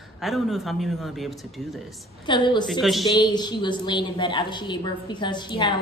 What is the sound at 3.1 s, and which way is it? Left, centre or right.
A woman's voice, centre.